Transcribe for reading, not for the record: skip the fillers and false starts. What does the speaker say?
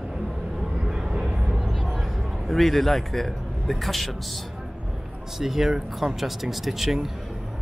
I really like the cushions. See here, contrasting stitching.